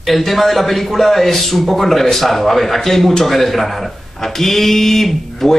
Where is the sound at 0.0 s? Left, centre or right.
Centre.